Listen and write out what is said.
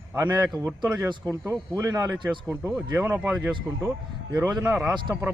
అనేక వృత్తులు చేసుకుంటూ, కూలీనాలి చేసుకుంటూ, జీవనోపాధి చేసుకుంటూ ఈ రోజున రాష్ట్ర